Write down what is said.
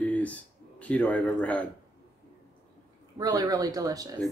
Keto I've ever had. Really, really delicious.